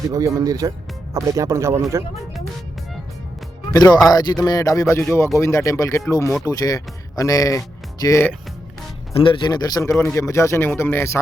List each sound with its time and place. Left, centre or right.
0.1 s speech: centre
3.7 s speech: centre